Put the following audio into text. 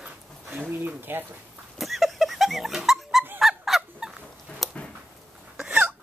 You mean even Catherine? Come on now.